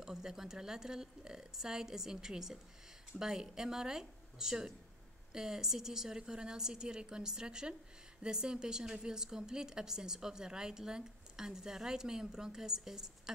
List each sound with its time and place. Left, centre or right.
0.0 s a woman's voice: centre